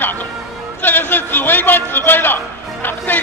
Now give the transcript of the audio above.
下走，这个是指挥官指挥的。那这。